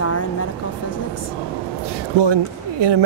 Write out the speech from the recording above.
Are in medical physics? Well, in a